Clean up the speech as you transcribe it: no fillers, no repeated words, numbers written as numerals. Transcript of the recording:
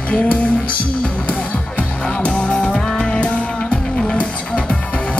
Getting cheaper. I wanna ride on a truck.